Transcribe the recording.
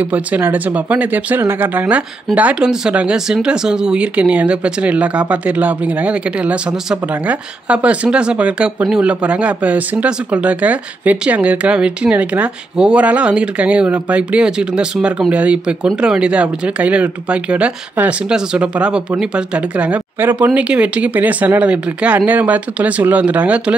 போச்சு நடிச்சு பார்ப்போம். நேற்று எபிசோட் என்ன காட்டுறாங்கன்னா, டாக்டர் வந்து சொல்கிறாங்க, சின்ராஸ் வந்து உயிருக்கு நீ எந்த பிரச்சனையும் இல்லை, காப்பாற்றிடலாம் அப்படிங்கிறாங்க. அதை கேட்டு எல்லாம் சந்தோஷப்படுறாங்க. அப்போ சின்ராசை பக்கத்துக்காக பொண்ணு உள்ளே போகிறாங்க. அப்போ சின்ராசை கொள்றதுக்காக வெற்றி அங்கே இருக்கிறான். வெற்றி நினைக்கிறான், ஒவ்வொரு ஆளாக வந்துக்கிட்டு இருக்காங்க, இவனை இப்போ இப்படியே வச்சுக்கிட்டு இருந்தால் சும்மா இருக்க முடியாது, இப்போ கொன்ற வேண்டியது அப்படின்னு சொல்லி கையில் துப்பாக்கியோட சின்ராசை சுட போகிறா. அப்போ பொண்ணி பார்த்து தடுக்கிறாங்க. வேறு பொண்ணுக்கு வெற்றிக்கு பெரிய சண்டை நடந்துகிட்டு இருக்கு. அந்நேரம் பார்த்து துளசி உள்ளே வந்துட்டாங்க. துளசி.